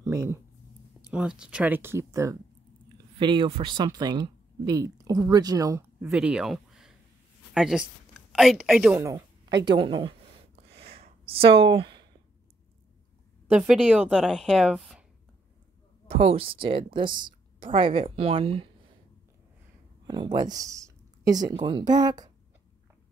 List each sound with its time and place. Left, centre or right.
0.0 s a sound: centre
1.1 s a woman's voice: centre
9.7 s a sound: centre
13.6 s a woman's voice: centre
16.1 s a woman's voice: right
20.1 s speech: centre